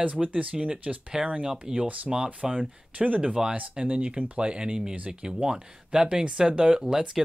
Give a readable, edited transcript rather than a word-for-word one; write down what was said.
As with this unit, just pairing up your smartphone to the device and then you can play any music you want. That being said though, let's get